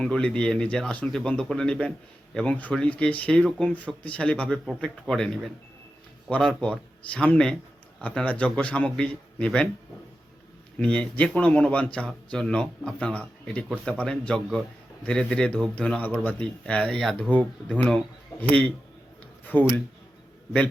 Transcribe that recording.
কুণ্ডলী দিয়ে নিজের আসনটি বন্ধ করে নেবেন এবং শরীরকে সেই রকম শক্তিশালীভাবে প্রোটেক্ট করে নেবেন। করার পর সামনে আপনারা যজ্ঞ সামগ্রী নেবেন, নিয়ে যে কোনো মনোবাঞ্ছার জন্য আপনারা এটি করতে পারেন। যজ্ঞ ধীরে ধীরে ধূপ ধুনো আগরবাতি, ধূপ ধুনো ঘি ফুল বেল।